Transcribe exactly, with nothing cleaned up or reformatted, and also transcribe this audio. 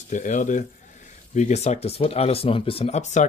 Der Erde. Wie gesagt, das wird alles noch ein bisschen absacken.